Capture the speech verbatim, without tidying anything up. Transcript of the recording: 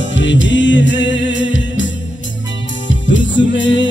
यही है तुझ में।